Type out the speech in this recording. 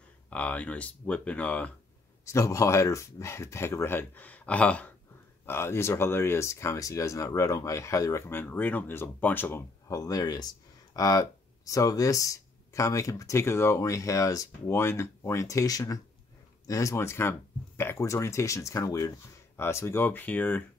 You know, he's whipping a snowball at her back of her head. These are hilarious comics. You guys have not read them, I highly recommend read them. There's a bunch of them. Hilarious. So this comic in particular, though, only has one orientation. And this one's kind of backwards orientation. It's kind of weird. So we go up here.